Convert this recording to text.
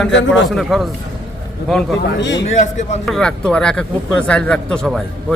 পড়াশোনার খরচ বহন করতো। রাখতো আর এক এক মুঠ করে চাইল রাখতো সবাই।